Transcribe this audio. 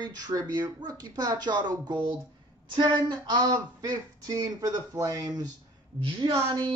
Tribute, rookie patch auto gold, 10 of 15 for the Flames, Johnny